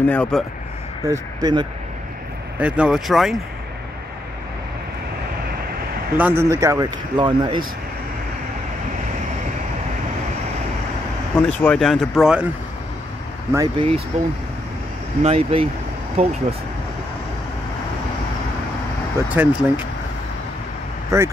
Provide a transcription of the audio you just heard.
Now, but there's another train. London to Gatwick line, that is. On its way down to Brighton, maybe Eastbourne, maybe Portsmouth. But Thameslink, very good.